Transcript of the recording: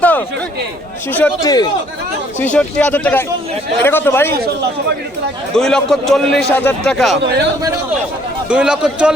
66,000 টাকা। এটা কত ভাই? 2,40,000 টাকা। 2 লক্ষ।